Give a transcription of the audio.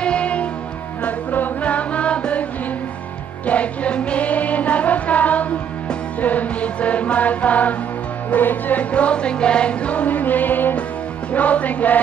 Het programma begint, kijk je mee naar wat kan. Geniet er maar van, weet je, groot en klein, doe nu mee. Groot en klein.